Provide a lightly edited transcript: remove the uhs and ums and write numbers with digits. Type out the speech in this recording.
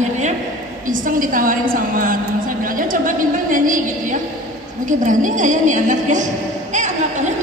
Akhirnya iseng ditawarin sama teman saya, bilang ya coba Bintang nyanyi gitu ya. Oke, berani nggak ya nih anak ya? Anaknya.